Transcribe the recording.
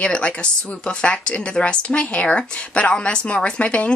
Give it like a swoop effect into the rest of my hair, but I'll mess more with my bangs.